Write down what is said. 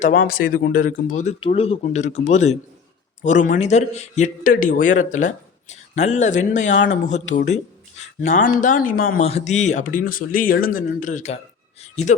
தவாப் செய்து கொண்டிருக்கும் போது, தொழுகு கொண்டிருக்கும் போது ஒரு மனிதர் 8 அடி உயரத்தில் நல்ல வெண்மையான முகத்தோடு நான் தான் இமாம் மஹ்தி அப்படின்னு சொல்லி எழுந்து நின்று இருக்கார். இதை